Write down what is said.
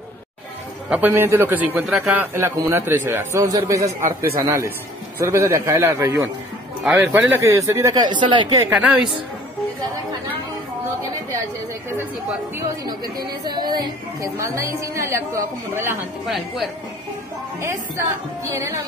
Ah, pues miren lo que se encuentra acá en la Comuna 13, vea. Son cervezas artesanales, cervezas de acá de la región. A ver, ¿cuál es la que usted tiene acá? ¿Esta es la de qué? ¿De cannabis? Esta es de cannabis, no tiene THC, que es el psicoactivo, sino que tiene CBD, que es más medicinal y actúa como un relajante para el cuerpo. Esta tiene la